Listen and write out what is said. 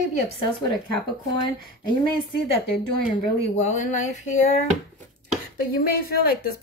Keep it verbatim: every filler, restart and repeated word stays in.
Be obsessed with a Capricorn, and you may see that they're doing really well in life here, but you may feel like this